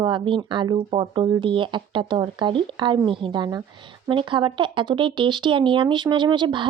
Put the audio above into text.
Soybean, আলু, পটল দিয়ে একটা তরকারি আর মিহিদানা। মানে খাবারটা এতটাই টেস্টি আর নিরামিষ মাঝে মাঝে।